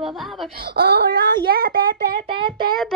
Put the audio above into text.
Oh yeah,